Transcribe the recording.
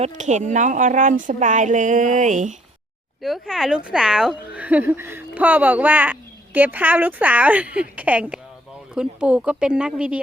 รถเข็นน้องออรอนสบายเลย ดูค่ะลูกสาว พ่อบอกว่าเก็บภาพลูกสาว แข่ง คุณปู่ก็เป็นนักวิดี